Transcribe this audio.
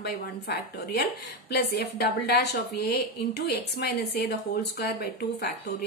By 1 factorial plus f double dash of a into x minus a the whole square by 2 factorial.